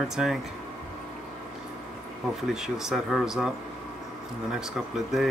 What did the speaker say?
Tank. Hopefully she'll set hers up in the next couple of days.